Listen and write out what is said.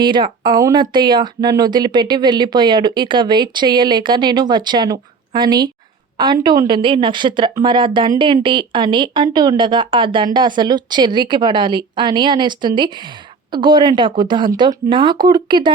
మీరా, అవునత్తయ్య, నన్ను వదిలిపెట్టి వెళ్ళిపోయాడు, ఇక వెయిట్ చేయలేక నేను వచ్చాను అని అంటూ ఉంటుంది నక్షత్ర. మరి ఆ దండేంటి అని అంటూ ఉండగా ఆ దండ అసలు చెర్రికి పడాలి అని అనేస్తుంది గోరెంటాకు. దాంతో నా కొడుక్కి.